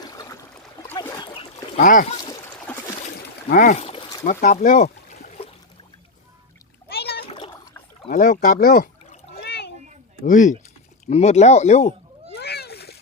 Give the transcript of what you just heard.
มามากลับเร็ว มาเร็วกลับเร็ว เฮ้ย มันมืดแล้วเร็ว